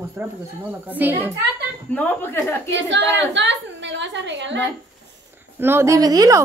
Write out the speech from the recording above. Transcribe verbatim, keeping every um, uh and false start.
Mostrar porque si no la Cata. Sí. No, porque aquí que sobran dos, me lo vas a regalar. No, dividilo.